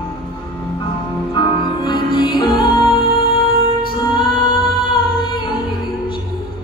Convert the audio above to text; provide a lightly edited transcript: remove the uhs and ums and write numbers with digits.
You're in the arms of the angel.